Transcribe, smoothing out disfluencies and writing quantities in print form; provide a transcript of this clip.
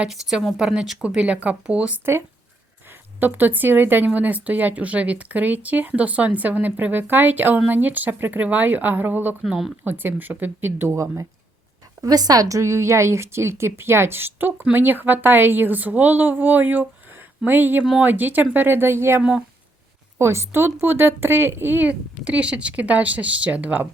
В цьому парничку біля капусти. Тобто цілий день вони стоять уже відкриті, до сонця вони привикають, але на ніч ще прикриваю агроволокном, оцим, щоб під дугами. Висаджую я їх тільки 5 штук, мені хватає їх з головою, ми їмо, дітям передаємо. Ось тут буде 3 і трішечки далі ще 2.